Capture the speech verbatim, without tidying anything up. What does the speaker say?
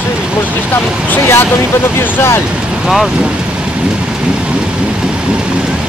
Może gdzieś tam przyjadą i będą wjeżdżali. Może.